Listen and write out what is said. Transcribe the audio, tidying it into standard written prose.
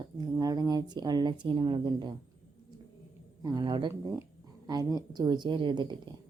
നിങ്ങളവിടെ ഇങ്ങനെ വെള്ള ചീനമുളകുണ്ടോ? ഞങ്ങളവിടെ ഉണ്ട്. ആരും ചോദിച്ചു വരരുതിട്ടില്ല.